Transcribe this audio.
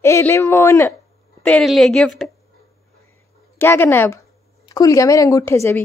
ए ले फोन, तेरे लिए गिफ्ट। क्या करना है अब? खुल गया मेरे अंगूठे से भी।